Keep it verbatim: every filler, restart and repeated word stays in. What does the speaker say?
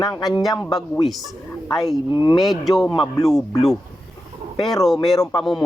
Ng kanyang bagwis ay medyo mablue-blue. Pero meron pamumuti.